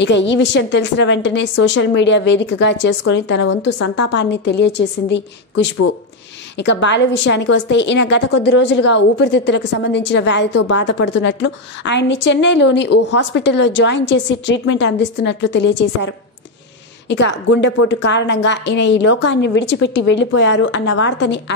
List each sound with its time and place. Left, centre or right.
0.0 s a woman's voice: left
3.4 s a woman's voice: left
4.0 s a woman's voice: left
17.1 s a woman's voice: left